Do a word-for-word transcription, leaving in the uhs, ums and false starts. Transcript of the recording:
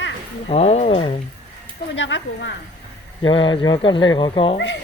Ờ. Có một nhà cá của mà. Giờ giờ có lê họ có.